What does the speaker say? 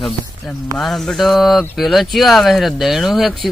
એટલે મારો બેટો પેલો ચિયો આવે છે, દયણું હે.